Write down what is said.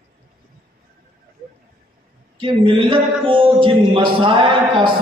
कि मिल्लत को जिन मसाइल का।